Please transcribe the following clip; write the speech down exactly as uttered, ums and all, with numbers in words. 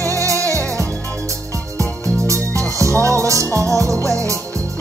To haul us all away.